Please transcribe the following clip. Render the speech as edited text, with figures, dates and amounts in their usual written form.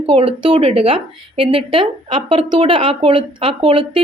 കൊളുത്തൂടിടുക. എന്നിട്ട് അപ്പുറത്തൂടെ ആ കൊളുത്തിൽ.